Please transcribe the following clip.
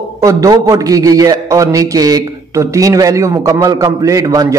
और 2 पुट की गई है और नीचे 1, तो 3 वैल्यू मुकम्मल कंप्लीट बन जाए।